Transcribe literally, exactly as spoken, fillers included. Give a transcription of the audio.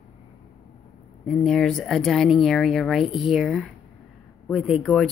And there's a dining area right here with a gorgeous